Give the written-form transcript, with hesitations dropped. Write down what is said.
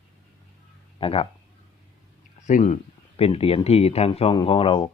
นะครับ ซึ่งเป็นเหรียญที่ทางช่องของเรา